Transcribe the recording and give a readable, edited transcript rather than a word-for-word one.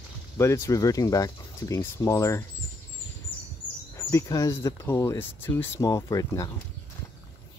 But it's reverting back to being smaller because the pole is too small for it now.